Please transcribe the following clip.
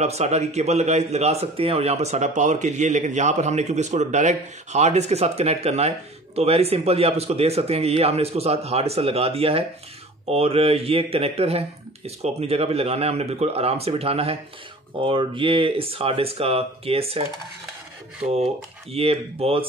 आप साटा की केबल लगा सकते हैं और यहाँ पर साटा पावर के लिए, लेकिन यहाँ पर हमने क्योंकि इसको direct hard disk के साथ कनेक्ट करना है तो वेरी सिंपल ये आप इसको देख सकते हैं कि ये हमने इसको साथ हार्ड डिस्क लगा दिया है और ये कनेक्टर है, इसको अपनी जगह पे लगाना है, हमने बिल्कुल आराम से बिठाना है। और ये इस हार्ड डिस्क का केस है, तो ये बहुत।